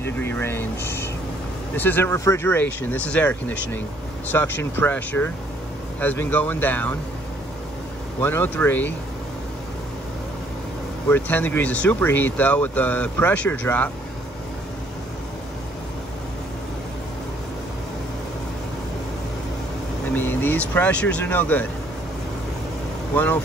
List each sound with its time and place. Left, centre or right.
0.0 s speech: centre
8.2 s speech: centre
11.1 s speech: centre
20.1 s speech: centre
23.1 s speech: centre